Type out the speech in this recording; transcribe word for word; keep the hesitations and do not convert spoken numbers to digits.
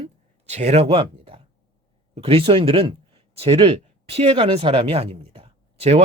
죄라고 합니다. 그리스도인들은 죄를 피해가는 사람이 아닙니다. 죄와